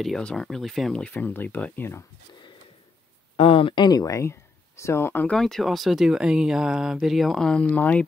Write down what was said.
Videos aren't really family friendly, but you know. Anyway, so I'm going to also do a video on my